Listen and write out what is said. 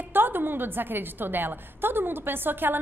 Todo mundo desacreditou dela. Todo mundo pensou que ela